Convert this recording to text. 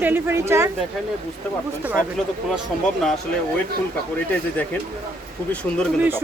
Delivery charge. দেখাইলে বুঝতে পারবেন, সবগুলো তো খোলা সম্ভব না আসলে, ওয়েট ফুল কাপড়। এটাই যে দেখেন খুবই সুন্দর কিন্তু।